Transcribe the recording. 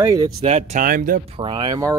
Right, it's that time to prime our